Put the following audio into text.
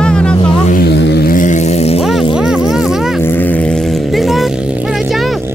อันดับสอง โอ้โหโอ้โห ติ๊งนไปไหนจ้า